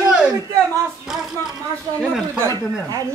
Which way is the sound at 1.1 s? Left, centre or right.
Centre.